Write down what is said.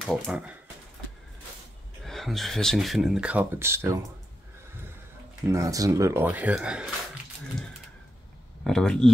Pop that. I wonder if there's anything in the cupboard still. No, it doesn't look like it. I had a